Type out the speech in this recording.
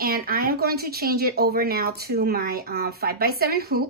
And I am going to change it over now to my 5x7 hoop.